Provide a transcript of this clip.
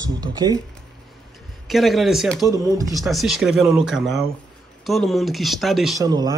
Ok? Quero agradecer a todo mundo que está se inscrevendo no canal, todo mundo que está deixando o